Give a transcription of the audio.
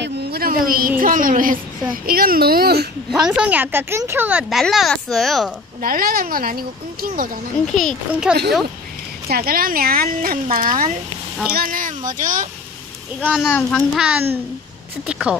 문구점 무기 2편으로 했어. 이건 너무 방송이 아까 끊겨가 날라갔어요. 날라간 건 아니고 끊긴 거잖아. 끊겼죠? 자, 그러면 한번 이거는 뭐죠? 이거는 방탄 스티커.